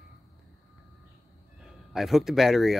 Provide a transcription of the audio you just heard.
I've hooked the battery